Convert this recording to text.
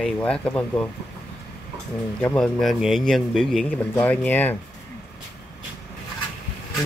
Hay quá, cảm ơn cô. Ừ, cảm ơn nghệ nhân biểu diễn cho mình coi nha.